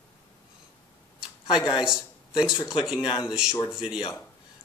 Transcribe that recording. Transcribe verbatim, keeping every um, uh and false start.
Hi guys, thanks for clicking on this short video.